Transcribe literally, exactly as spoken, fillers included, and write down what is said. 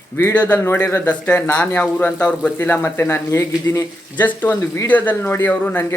ವಿಡಿಯೋದಲ್ಲಿ ನೋಡಿರೋದಷ್ಟೇ, ನಾನು ಯಾವ ಊರು ಅಂತ ಅವ್ರಿಗೆ ಗೊತ್ತಿಲ್ಲ, ಮತ್ತೆ ನಾನು ಹೇಗಿದ್ದೀನಿ ಜಸ್ಟ್ ಒಂದು ವಿಡಿಯೋದಲ್ಲಿ ನೋಡಿ ಅವರು ನನಗೆ.